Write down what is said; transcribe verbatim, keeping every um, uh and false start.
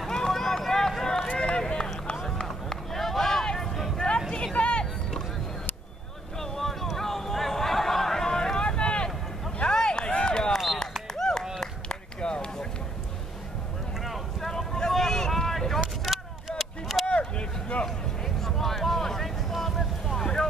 Left defense! Nice job. Way to go. Don't settle. Keeper! Go. Small, Wallace, ain't small, miss small.